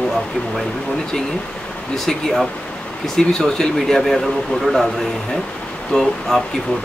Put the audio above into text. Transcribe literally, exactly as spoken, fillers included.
वो आपके मोबाइल में होने चाहिए, जिससे कि आप किसी भी सोशल मीडिया पे अगर वो फ़ोटो डाल रहे हैं तो आपकी फ़ोटो।